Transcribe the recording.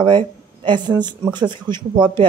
हुआ है। एसेंस मकसद की खुशबू बहुत प्यारी।